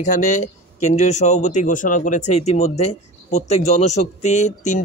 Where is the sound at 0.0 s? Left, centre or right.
Left.